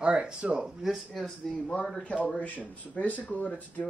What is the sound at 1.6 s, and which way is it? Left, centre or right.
Speech, left.